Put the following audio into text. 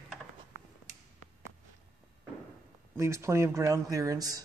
Leaves plenty of ground clearance.